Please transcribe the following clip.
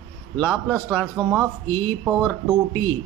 Laplace transform of e power 2t.